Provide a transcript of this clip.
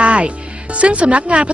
ซึ่งสำนักงาน